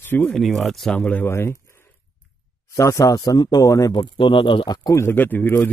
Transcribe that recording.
શું એની વાત સાંભળે ભાઈ? સાસા સંતો અને ભક્તોનો તો આખું જગત વિરોધી.